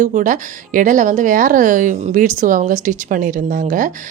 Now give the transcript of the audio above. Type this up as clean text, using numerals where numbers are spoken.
கூட இடையில வந்து வேறு பீட்ஸு அவங்க ஸ்டிச் பண்ணியிருந்தாங்க.